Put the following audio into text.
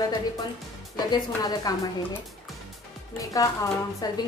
तरी पण लगेच होणारं काम आहे हे. मी एका सर्विंग.